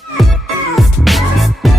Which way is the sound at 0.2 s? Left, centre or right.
Centre.